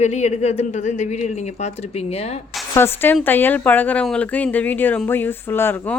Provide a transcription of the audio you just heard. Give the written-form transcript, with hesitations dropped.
வெளியே எடுக்கிறதுன்றது இந்த வீடியோவில் நீங்கள் பார்த்துருப்பீங்க. ஃபஸ்ட் டைம் தையல் பழகுறவங்களுக்கு இந்த வீடியோ ரொம்ப யூஸ்ஃபுல்லாக இருக்கும்.